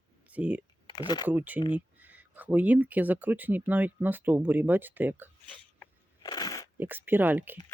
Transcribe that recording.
Ці закручені хвоїнки, закручені навіть на стовбурі, бачите, як спіральки.